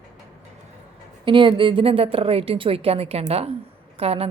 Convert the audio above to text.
ഇനി ഇതിനെന്താ എത്ര റേറ്റും ചോദിക്കാൻ നിൽക്കേണ്ട, കാരണം.